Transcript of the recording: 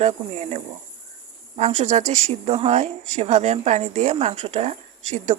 কমিয়ে নেব। মাংস যাতে সিদ্ধ হয় সেভাবে আমি পানি দিয়ে মাংসটা সিদ্ধ।